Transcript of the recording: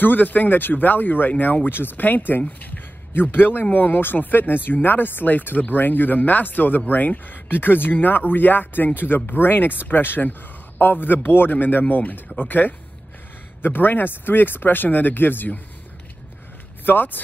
Do the thing that you value right now, which is painting. You're building more emotional fitness. You're not a slave to the brain. You're the master of the brain because you're not reacting to the brain expression of the boredom in that moment, okay? The brain has three expressions that it gives you: thoughts,